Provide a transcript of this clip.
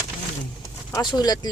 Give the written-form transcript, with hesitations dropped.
Nakasulat.